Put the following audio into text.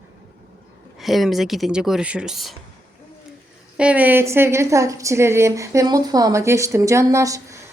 Evimize gidince görüşürüz. Evet sevgili takipçilerim, ben mutfağıma geçtim canlar.